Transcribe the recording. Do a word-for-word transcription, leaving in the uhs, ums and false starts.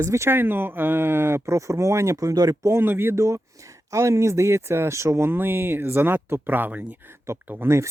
Звичайно, е, про формування помідорів повно відео, але мені здається, що вони занадто правильні. Тобто вони